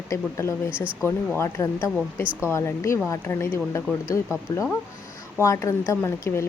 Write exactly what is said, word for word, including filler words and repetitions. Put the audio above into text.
బుట్టలో వేసేసుకొని వాటర్ అంతా వంపేసుకోవాలండి. వాటర్ అనేది ఉండకూడదు ఈ పప్పులో. వాటర్ అంతా మనకి వెళ్ళి.